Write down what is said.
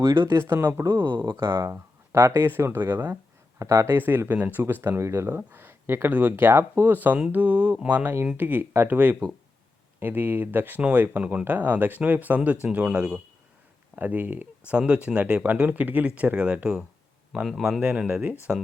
Video తీస్తున్నప్పుడు ఒక టాటా ఏస్ ఉంటుంది కదా, ఆ టాటా ఏస్ వెళ్ళిపోయిందండి, చూపిస్తాను వీడియోలో. ఇక్కడ గ్యాప్ సందు మన ఇంటికి అటువైపు, ఇది దక్షిణం వైపు అనుకుంటా, దక్షిణం వైపు సందు వచ్చింది చూడండి, అదిగో అది సందు వచ్చింది అటువైపు. అంటే కిటికీలు ఇచ్చారు కదా అటు, మందేనండి అది సందు.